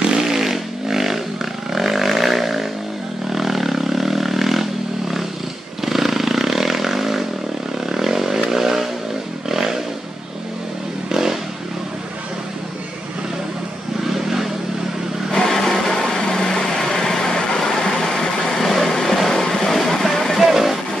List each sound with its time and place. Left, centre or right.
0.2 s vehicle: centre
5.8 s vehicle: centre
8.5 s chainsaw: centre
9.5 s a sound: centre
11.1 s vehicle: centre
15.3 s vehicle: centre
15.9 s a sound: left
16.2 s vehicle: centre
17.6 s vehicle: centre
17.8 s a sound: left
18.9 s a sound: centre
19.1 s music: centre
20.3 s music: centre